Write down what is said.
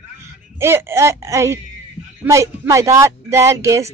My dad gets.